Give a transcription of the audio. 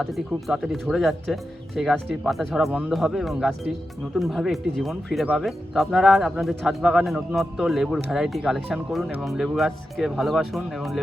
পাতাটি খুব তাড়াতাড়ি ঝরে যাচ্ছে, সেই গাছটির পাতা ঝরা বন্ধ হবে এবং গাছটি নতুনভাবে একটি জীবন ফিরে পাবে। তো আপনারা আপনাদের ছাদ বাগানে নতুনত্ব লেবুর ভ্যারাইটি কালেকশন করুন এবং লেবু গাছকে ভালোবাসুন এবং।